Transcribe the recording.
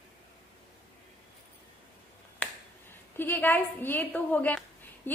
ठीक है गाइस, ये तो हो गया।